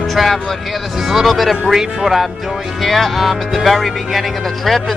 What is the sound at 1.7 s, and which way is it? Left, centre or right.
Speech, centre.